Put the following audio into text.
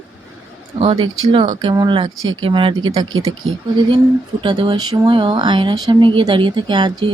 ও দেখছিল কেমন লাগছে ক্যামেরার দিকে তাকিয়ে তাকিয়ে। প্রতিদিন ফোঁটা দেওয়ার সময় ও আয়নার সামনে গিয়ে দাঁড়িয়ে থাকে। আজ।